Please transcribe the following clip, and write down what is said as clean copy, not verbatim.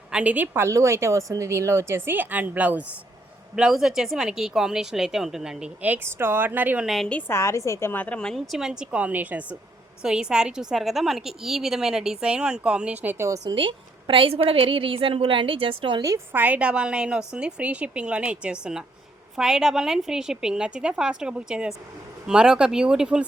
And ఇది పళ్ళు అయితే వస్తుంది దీనిలో వచ్చేసి. అండ్ బ్లౌజ్ వచ్చేసి మనకి ఈ కాంబినేషన్లో అయితే ఉంటుందండి. ఎక్స్ట్రాడినరీ ఉన్నాయండి శారీస్ అయితే మాత్రం, మంచి మంచి కాంబినేషన్స్. సో ఈ శారీ చూసారు కదా, మనకి ఈ విధమైన design and combination అయితే వస్తుంది. ప్రైస్ కూడా వెరీ రీజనబుల్ అండి. జస్ట్ ఓన్లీ 599 వస్తుంది. ఫ్రీ షిప్పింగ్లోనే ఇచ్చేస్తున్నా. 599 free shipping. నచ్చితే ఫాస్ట్గా బుక్ చేసేస్తాం. మరొక బ్యూటిఫుల్.